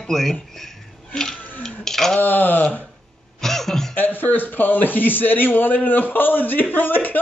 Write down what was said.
At first, Palnicki said he wanted an apology from the